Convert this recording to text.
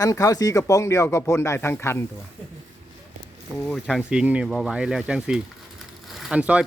อันเขาสีกระป๋องเดียวก็พ่นได้ทั้งคันตัว โอ้ช่างสิงห์นี่บ่ไหวแล้วจังสี อันซอย